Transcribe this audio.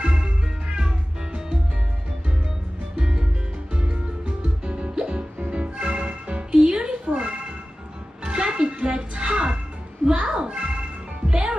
Beautiful. Clap it like hot. Wow. Very.